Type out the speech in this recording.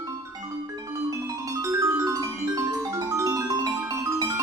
(no speech)